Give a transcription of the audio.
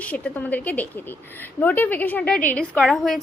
সেটা তোমাদেরকে দেখিয়ে দিই। নোটিফিকেশনটা রিলিজ করা হয়েছে।